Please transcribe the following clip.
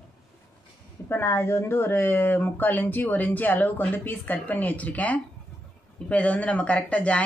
இப்போ நான் இது வந்து ஒரு 3/4 இன்ச்சு 1 இன்ச்சு அளவுக்கு வந்து பீஸ் கட் பண்ணி வச்சுருக்கேன். இப்போ இதை வந்து நம்ம கரெக்டாக ஜாயின்.